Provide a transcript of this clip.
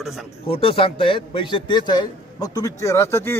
खोटं सांगतायत, पैसे तेच आहे. मग तुम्ही रस्त्याची.